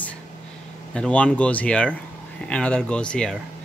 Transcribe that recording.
That one goes here, another goes here.